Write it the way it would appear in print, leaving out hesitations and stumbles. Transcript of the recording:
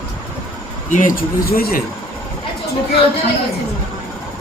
কি মেয়ে, চোখে কিছু হয়েছে? চোখে ঠান্ডা লেগেছে মনে হয়।